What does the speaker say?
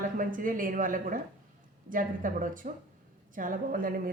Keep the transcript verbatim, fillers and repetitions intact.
వాళ్ళకి మంచిదే, లేని వాళ్ళకు కూడా జాగ్రత్త పడవచ్చు. చాలా బాగుందండి. మీరు.